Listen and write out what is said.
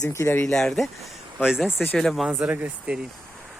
Bizimkiler ileride. O yüzden size şöyle manzara göstereyim.